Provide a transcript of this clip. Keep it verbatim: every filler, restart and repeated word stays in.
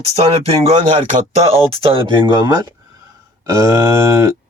Altı tane penguen her katta, altı tane penguen var. Ee,